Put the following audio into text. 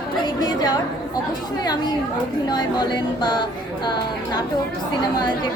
এগিয়ে যাওয়ার। অবশ্যই আমি অভিনয় বলেন বা নাটক, সিনেমা যে।